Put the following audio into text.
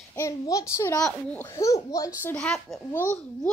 And what should happen?